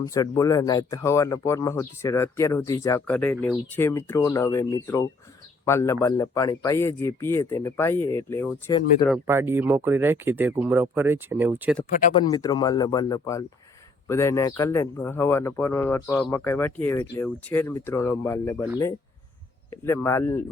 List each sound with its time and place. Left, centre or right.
0.0 s speech: centre
9.0 s speech: centre
11.9 s speech: left
12.1 s speech: centre
19.8 s speech: centre